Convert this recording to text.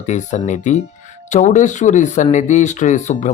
Sannidhi, Chowdeshwari Sannidhi, Shri.